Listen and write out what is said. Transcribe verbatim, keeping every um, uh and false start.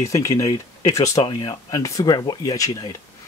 You think you need if you're starting out, and figure out what you actually need.